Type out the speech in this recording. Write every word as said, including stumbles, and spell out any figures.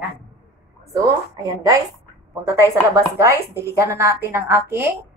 Ayan. So, ayan guys. Punta tayo sa labas guys. Diligan na natin ang aking